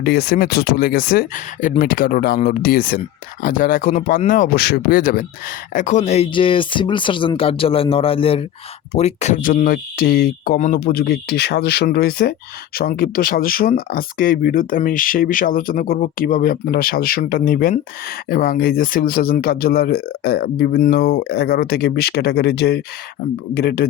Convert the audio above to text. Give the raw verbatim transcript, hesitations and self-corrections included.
S M S চলে গেছে, admit কার্ডও ডাউনলোড দিয়েছেন। আর যারা এখনও পান না, অবশ্যই পেয়ে যাবেন। এখন এই যে সিভিল সার্জন কার্যালয় নড়াইলের পরীক্ষার জন্য একটি কমন উপযোগী একটি সাজেশন রয়েছে, সংক্ষিপ্ত সাজেশন। আজকে এই ভিডিওতে আমি সেই বিষয়ে আলোচনা করব, কিভাবে আপনারা সাজেশনটা নেবেন এবং এই যে সিভিল সার্জন কার্যালয়ের বিভিন্ন এগারো থেকে বিশ ক্যাটাগরি যে গ্রেডের।